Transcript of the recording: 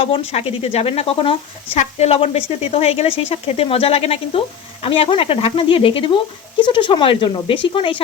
লবণ শাকে দিতে যাবেন না কখনো, শাকতে লবণ বেশি তেতো হয়ে গেলে সেই শাক খেতে মজা লাগে না। কিন্তু আমি এখন একটা ঢাকনা দিয়ে ঢেকে দেবো কিছুটা সময়ের জন্য, বেশিক্ষণ এই।